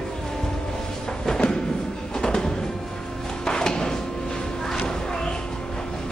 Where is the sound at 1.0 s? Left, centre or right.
Centre.